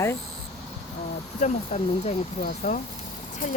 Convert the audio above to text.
부자 목사님 농장에 들어와서.